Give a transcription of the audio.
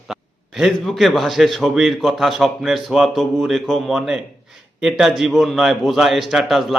ফেসবুকে ভাসে ছবির কথা, স্বপ্নের ছোঁয়া, তবু রেখো মনে, এটা জীবন নয় বোঝা স্ট্যাটাস।